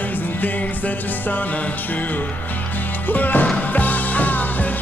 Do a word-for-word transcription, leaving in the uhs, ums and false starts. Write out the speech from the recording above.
And things that just are not true. Well, I thought I heard.